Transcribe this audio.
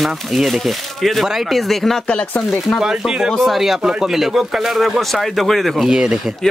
ना। ये देखिए वैरायटीज देखना, कलेक्शन देखना दोस्तों, बहुत सारी आप लोग को मिलेगी। देखो कलर देखो, साइज देखो, ये देखो, ये देखिए। ये।